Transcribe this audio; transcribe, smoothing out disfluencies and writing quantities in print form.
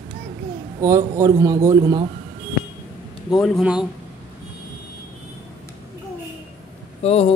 और घुमाओ, गोल घुमाओ, गोल घुमाओ। ओहो।